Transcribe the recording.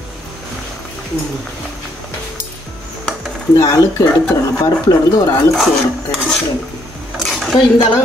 இந்த அழுக்கு எடுத்துடணும். பருப்புலேருந்து ஒரு அழுக்கு வரும், அதை எடுத்துடணும். இப்போ இந்த அளவு.